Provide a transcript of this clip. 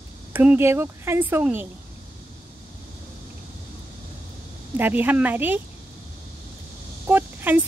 금계국 한 송이, 나비 한 마리, 꽃 한